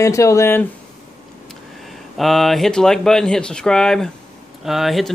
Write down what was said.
Until then, hit the like button, hit subscribe, hit the